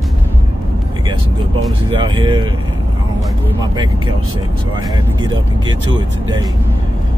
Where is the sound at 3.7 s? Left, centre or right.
Centre.